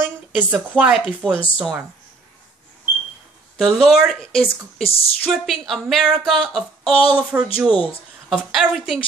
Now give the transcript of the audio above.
Is the quiet before the storm. The Lord is stripping America of all of her jewels, of everything.